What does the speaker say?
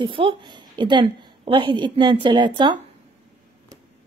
إذا 1 2 3.